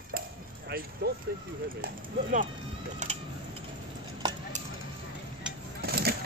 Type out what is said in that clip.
I don't think you hit me. No, no.